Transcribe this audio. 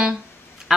I